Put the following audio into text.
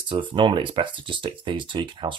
Normally it's best to just stick to these two. You can house